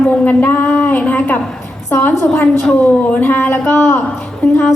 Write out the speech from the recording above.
วงกันได้นะคะกับสอนสุพรรณโชว์นะคะแล้วก็ขึ้นข้าว